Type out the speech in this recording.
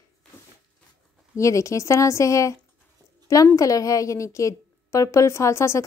ये देखें इस तरह से है, प्लम कलर है, यानी कि पर्पल फालसा सा।